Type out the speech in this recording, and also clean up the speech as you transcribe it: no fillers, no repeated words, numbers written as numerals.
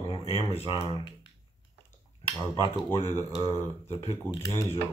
On Amazon, I was about to order the pickled ginger.